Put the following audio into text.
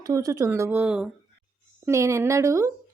చూచుచుందువు. నేనెన్నడూ.